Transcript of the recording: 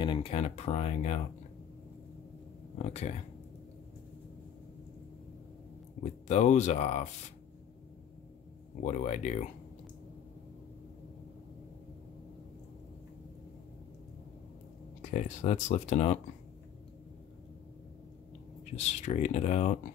In and kind of prying out. Okay. With those off, what do I do? Okay, so that's lifting up. Just straighten it out.